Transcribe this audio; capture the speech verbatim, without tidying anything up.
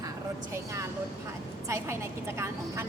รถใช้งานรถใช้ภายในกิจการของท่าน